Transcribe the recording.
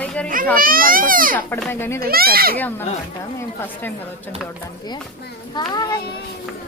గారు ఈ shopping mall కోసం చెప్పడమే కానీ ఇదైతే పెద్దగా ఉందన్నమాట. మేము ఫస్ట్ టైం కదా వచ్చాం చూడడానికి. హాయ్.